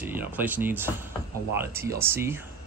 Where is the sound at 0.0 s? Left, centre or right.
Centre.